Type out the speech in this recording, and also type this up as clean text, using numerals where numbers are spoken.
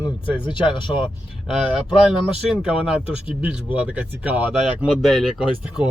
Ну, це звичайно, що пральна машинка, вона трошки більш була така цікава, да, як модель якогось такого.